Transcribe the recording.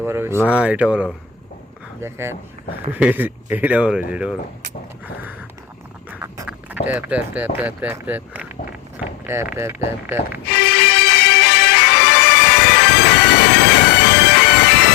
বড় হইছে। না, এটা বড়। দেখেন। এটা বড়, এটা বড়। Tap tap tap tap tap tap tap tap tap tap.